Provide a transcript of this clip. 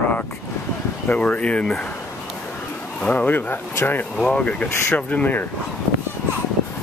Rock that we're in. Oh, look at that giant log that got shoved in there.